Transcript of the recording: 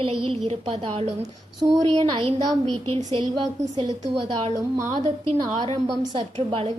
நிலையில் இருப்பதாலும் சூரியன் ஐந்தாம் வீட்டில் செல்வாக்கு செலுத்துவதாலும் மாதத்தின் ஆரம்பம் சற்று.